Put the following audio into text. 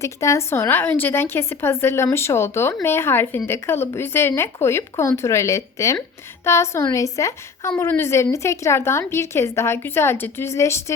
Sonra önceden kesip hazırlamış olduğum M harfinde kalıbı üzerine koyup kontrol ettim. Daha sonra ise hamurun üzerini tekrardan bir kez daha güzelce düzleştirdim.